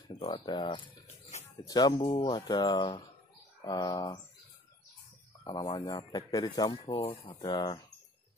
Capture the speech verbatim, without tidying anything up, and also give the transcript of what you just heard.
Itu ada jambu, ada uh, apa namanya blackberry jumbo, ada.